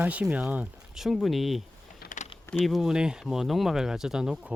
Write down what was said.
하시면 충분히 이 부분에 뭐 농막을 가져다 놓고.